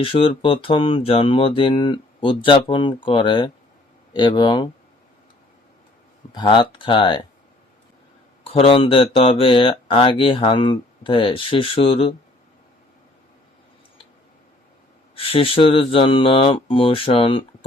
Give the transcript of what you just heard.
শিশুর প্রথম জন্মদিন উদযাপন করে এবং ভাত খায়। খরন্দে তবে আগি হান্তে শিশুর জন্য মোশন।